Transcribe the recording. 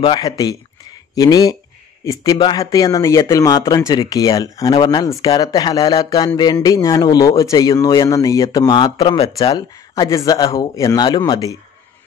ഇസ്തിബാഹത്തി, ഇനി ഇസ്തിബാഹത്ത് എന്ന നിയ്യത്തിൽ മാത്രം ചുരുക്കിയാൽ, അങ്ങനെ പറഞ്ഞാൽ നിസ്കാരത്തെ ഹലാലാക്കാൻ വേണ്ടി ഞാൻ വുളൂ ചെയ്യുന്നു എന്ന നിയ്യത്ത് മാത്രം വെച്ചാൽ അജ്സഅഹു, എന്നാലും മതി.